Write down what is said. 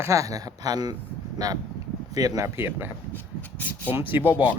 คานะครับผ่านหน้าเฟซหน้าเพจนะครับ ผมสิบ่บอก